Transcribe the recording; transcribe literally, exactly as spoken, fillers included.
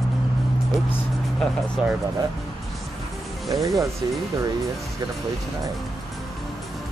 Oops, sorry about that. There you go. See, the Radiance is gonna play tonight.